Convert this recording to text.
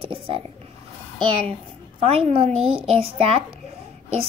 Etc. And finally is that is.